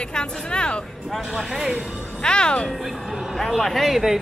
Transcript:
It counts as an out. At LaHaye. Out. At LaHaye, they